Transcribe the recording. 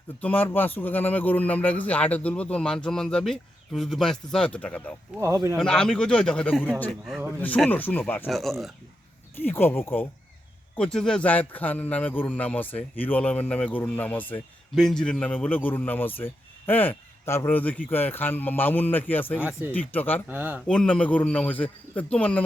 তোমার বাসু কাকা নামে গরুর নাম রাখেছি, হাটে তুলবো, তোমার মান সম্মান যাবি, তুমি যদি বাঁচতে চাও এত টাকা দাও। ও হবে না। মানে আমি কইছি ওই দেখো দেখো ঘুরছে। শুনো শুনো বা শোনো। কি কব কও, করছে যে জায়েদ খানের নামে গরুর নাম আছে, হিরো আলমের নামে গরুর নাম আছে, বেনজিরের নামে বলে গরুর নাম আছে, হ্যাঁ, তারপরে ওদের কি কয় খান মামুন নাকি আছে, আছে। টিকটকার, হ্যাঁ। ওর নামে গরুর নাম হয়েছে, তা তোমার নামে।